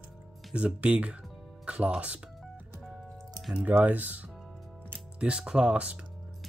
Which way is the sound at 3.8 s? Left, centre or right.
Right.